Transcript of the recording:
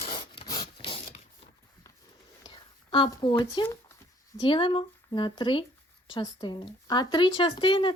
А потім ділимо на три частини. А три частини.